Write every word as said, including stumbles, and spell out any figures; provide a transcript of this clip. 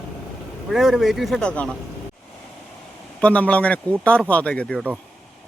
ഇവിടെ ഒരു വെയിറ്റിംഗ് ഷെഡൊക്കെ കാണാം. ഇപ്പം നമ്മളങ്ങനെ കൂട്ടാർ ഭാഗത്തേക്ക് എത്തി കേട്ടോ.